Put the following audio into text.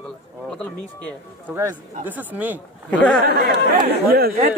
मतलब मिक्स के। So guys, this is me. Yes.